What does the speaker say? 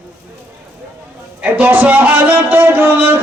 10,000 টাকা।